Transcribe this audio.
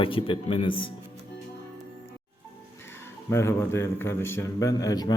Takip etmeniz. Merhaba değerli kardeşlerim, ben Ercüment.